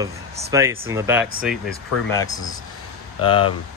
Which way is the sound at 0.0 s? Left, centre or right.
Centre.